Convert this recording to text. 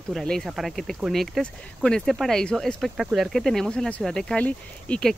Naturaleza, para que te conectes con este paraíso espectacular que tenemos en la ciudad de Cali y que